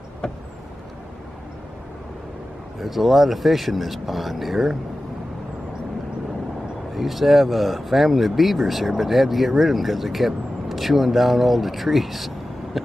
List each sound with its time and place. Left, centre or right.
0.2 s vehicle: centre
2.8 s speech: centre
7.0 s speech: centre